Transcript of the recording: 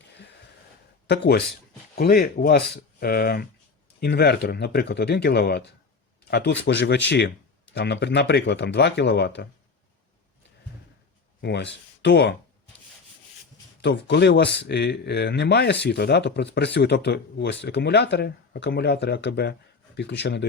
Так ось, коли у вас інвертор, наприклад, 1 кВт, а тут споживачі, там, наприклад, там 2 кВт, ось, то коли у вас немає світла, да, то працює, тобто ось акумулятори АКБ підключені до.